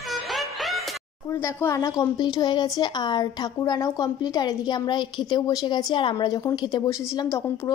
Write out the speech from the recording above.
ঠাকুর দেখো আনা কমপ্লিট হয়ে গেছে, আর ঠাকুর আনাও কমপ্লিট। আর এদিকে আমরা খেতেও বসে গেছি। আর আমরা যখন খেতে বসেছিলাম তখন পুরো